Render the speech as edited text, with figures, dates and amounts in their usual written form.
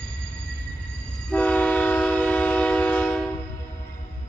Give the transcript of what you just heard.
(no speech)